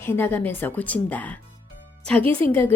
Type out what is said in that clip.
해나가면서 고친다. 자기 생각을.